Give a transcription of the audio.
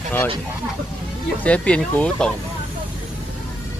哦，这变古董。